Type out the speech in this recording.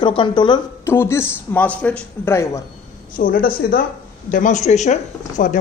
Microcontroller through this MOSFET driver. So let us see the demonstration. For